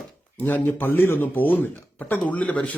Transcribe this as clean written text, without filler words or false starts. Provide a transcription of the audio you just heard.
ഞാൻ ഇനി പള്ളിയിലൊന്നും പോകുന്നില്ല. പെട്ടെന്ന് ഉള്ളിൽ പരിശുദ്ധ.